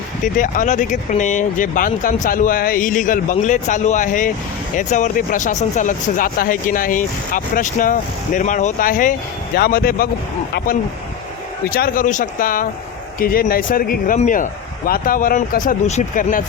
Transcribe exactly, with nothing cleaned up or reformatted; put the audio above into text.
तिथे अनधिकृतपणे जे बांधकाम चालू आहे, इलिगल बंगले चालू आहे, याच्यावरती प्रशासनचं लक्ष जात आहे की नाही हा प्रश्न निर्माण होत आहे. ज्यामध्ये बघ आपण विचार करू शकता की जे नैसर्गिक रम्य वातावरण कसं दूषित करण्याचं.